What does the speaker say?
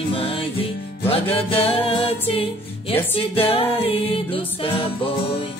Моей благодати я всегда иду с тобой.